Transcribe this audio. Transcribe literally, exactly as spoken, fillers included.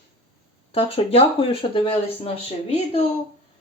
Так що дякую, що дивились наше відео.